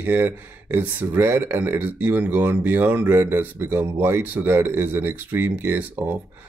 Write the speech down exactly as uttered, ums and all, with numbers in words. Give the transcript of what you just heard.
Here it's red, and it has even gone beyond red, that's become white. So that is an extreme case of